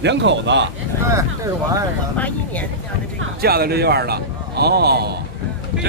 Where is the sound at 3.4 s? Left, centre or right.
Right.